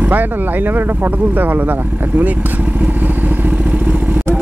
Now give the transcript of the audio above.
ভাই একটা লাইন আপের একটা ফটো তুলতে ভালো, দাঁড়া এক মিনিট।